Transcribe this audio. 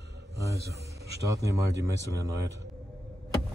Also, starten wir mal die Messung erneut.